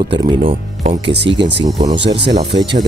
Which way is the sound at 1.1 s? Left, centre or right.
Right.